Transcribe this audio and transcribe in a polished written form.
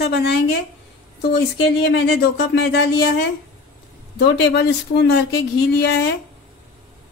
बनाएंगे। तो इसके लिए मैंने 2 कप मैदा लिया है, 2 टेबल स्पून भर के घी लिया है।